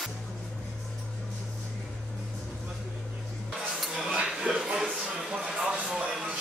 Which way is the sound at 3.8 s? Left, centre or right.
Centre.